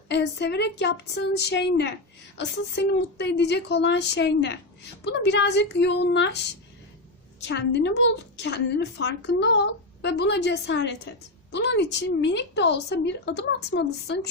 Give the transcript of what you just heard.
Severek yaptığın şey ne? Asıl seni mutlu edecek olan şey ne? Bunu birazcık yoğunlaş. Kendini bul, kendini farkında ol ve buna cesaret et. Bunun için minik de olsa bir adım atmalısın.